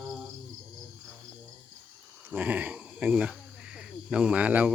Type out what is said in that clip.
น้องหมาเรา